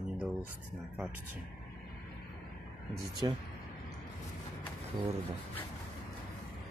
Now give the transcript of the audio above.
Doustne, patrzcie. Widzicie? Kurde.